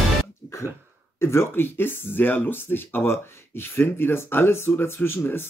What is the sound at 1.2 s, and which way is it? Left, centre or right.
Speech, left.